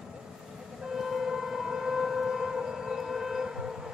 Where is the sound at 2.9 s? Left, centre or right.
Centre.